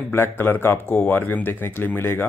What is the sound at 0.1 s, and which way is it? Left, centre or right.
Speech, left.